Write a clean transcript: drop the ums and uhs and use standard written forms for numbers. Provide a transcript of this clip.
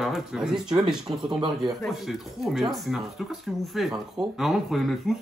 Arrête, c'est Vas-y, si tu veux, mais je contre ton burger. Ouais, c'est trop, mais c'est n'importe quoi ce que vous faites. Enfin, trop. Normalement, prenez mes sous.